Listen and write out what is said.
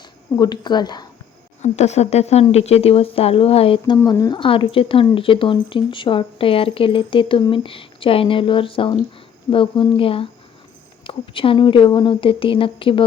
Good girl. आता सध्या थंडीचे दिवस चालू आहेत ना, म्हणून आरूचे थंडीचे 2-3 शॉर्ट तयार केले, ते तुम्ही चॅनलवर जाऊन बघून घ्या. खूप छान व्हिडिओ बनवते ती, नक्की बघ.